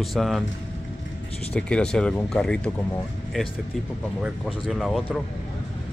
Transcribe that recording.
Usan, si usted quiere hacer algún carrito como este tipo para mover cosas de un lado a otro.